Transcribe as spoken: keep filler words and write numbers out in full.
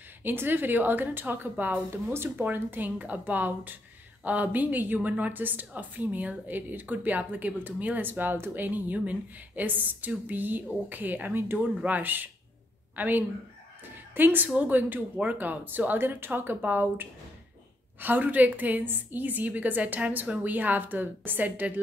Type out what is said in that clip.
In today's video, I'm gonna talk about the most important thing about uh, being a human, not just a female, it, it could be applicable to male as well, to any human, is to be okay. I mean, don't rush. I mean, things will going to work out. So I'm gonna talk about how to take things easy, because at times when we have the set deadline.